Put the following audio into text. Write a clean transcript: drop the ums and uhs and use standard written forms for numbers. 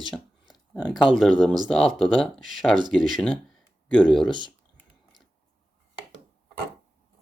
Için. Yani kaldırdığımızda altta da şarj girişini görüyoruz.